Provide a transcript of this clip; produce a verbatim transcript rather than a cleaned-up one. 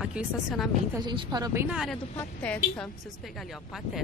Aqui o estacionamento, a gente parou bem na área do Pateta. Preciso pegar ali, ó, Pateta.